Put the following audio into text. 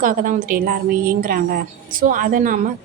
தான் வந்துட்டு எல்லாருமே ஏங்குறாங்க. ஸோ அதை நாம்.